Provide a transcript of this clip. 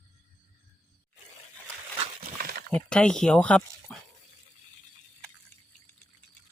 เห็ดไข่เขียวครับ